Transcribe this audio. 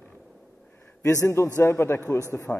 Wir sind uns selber der größte Feind.